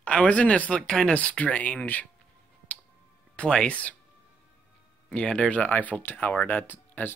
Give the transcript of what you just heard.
I was in this kind of strange place. Yeah, there's an Eiffel Tower. That's